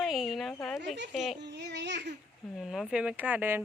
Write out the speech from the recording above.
นะคะเด็กๆน้องเฟยไม่กล้าเดิน